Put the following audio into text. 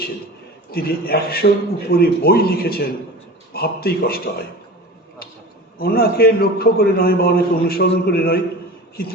তিনি 100-র উপরে বই লিখেছেন, ভাবতেই কষ্ট হয়। ওনাকে লক্ষ্য করে নয় বা ওনাকে অনুসরণ করে নয়, কিন্তু।